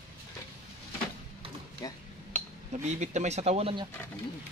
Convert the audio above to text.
Ya. Nabibit na may sa tawanan niya.